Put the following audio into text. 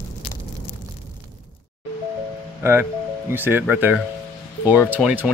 All right, you can see it right there. Floor of 2020.